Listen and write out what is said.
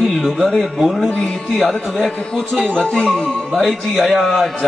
लोगां रे बोलणे री इतनी आदत वे के पूछो ही मती। बाई जी आया।